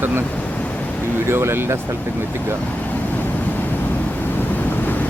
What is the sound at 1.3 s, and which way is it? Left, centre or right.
Speech, right.